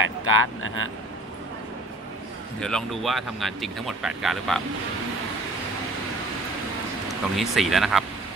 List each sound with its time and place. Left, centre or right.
0.0 s a sound: right
0.6 s speech: left
2.6 s speech: centre
7.1 s speech: centre